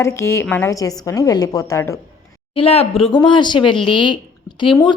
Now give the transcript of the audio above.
వారికి మనవి చేసుకుని వెళ్ళిపోతాడు. ఇలా భృగు మహర్షి వెళ్ళి త్రిమూర్తి.